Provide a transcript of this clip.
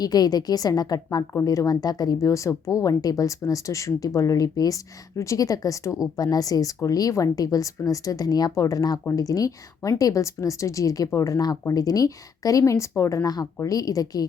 ಈಗ ಇದಕ್ಕೆ ಸಣ್ಣ ಕಟ್ ಮಾಡ್ಕೊಂಡಿರುವಂಥ ಕರಿಬೇವು ಸೊಪ್ಪು, 1 ಟೇಬಲ್ ಸ್ಪೂನಷ್ಟು ಶುಂಠಿ ಬೆಳ್ಳುಳ್ಳಿ ಪೇಸ್ಟ್, ರುಚಿಗೆ ತಕ್ಕಷ್ಟು ಉಪ್ಪನ್ನು ಸೇರಿಸ್ಕೊಳ್ಳಿ. 1 ಟೇಬಲ್ ಸ್ಪೂನಷ್ಟು ಧನಿಯಾ ಪೌಡ್ರನ್ನ ಹಾಕ್ಕೊಂಡಿದ್ದೀನಿ. 1 ಟೇಬಲ್ ಸ್ಪೂನಷ್ಟು ಜೀರಿಗೆ ಪೌಡ್ರನ್ನ ಹಾಕ್ಕೊಂಡಿದ್ದೀನಿ. ಕರಿಮೆಣಸು ಪೌಡ್ರನ್ನ ಹಾಕ್ಕೊಳ್ಳಿ. ಇದಕ್ಕೆ.